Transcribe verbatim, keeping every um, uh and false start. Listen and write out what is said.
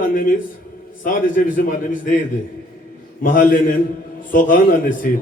Annemiz sadece bizim annemiz değildi. Mahallenin, sokağın annesiydi.